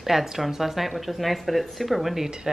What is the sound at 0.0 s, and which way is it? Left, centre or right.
Speech, centre.